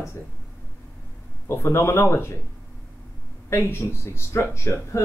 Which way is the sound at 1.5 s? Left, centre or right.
Left.